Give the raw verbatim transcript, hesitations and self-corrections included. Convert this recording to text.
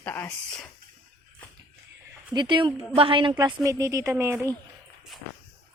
Taas. Dito yung bahay ng classmate ni Tita Mary.